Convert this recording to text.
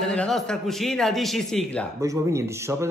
Nella nostra cucina dici sigla. Poi ci niente, sciopero.